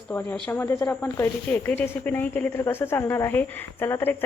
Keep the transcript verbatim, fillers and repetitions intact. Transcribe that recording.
आणि अशामध्ये जर आपण कैरीची एकही रेसिपी नाही केली तर कसं चालणार आहे? चला तर एक.